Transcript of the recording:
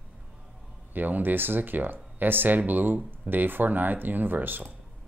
E é um desses aqui, ó, SL Blue Day for Night Universal.